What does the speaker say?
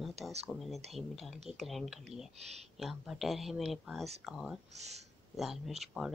था, उसको मैंने दही में डाल के ग्राइंड कर लिया है। यहाँ बटर है मेरे पास और लाल मिर्च पाउडर।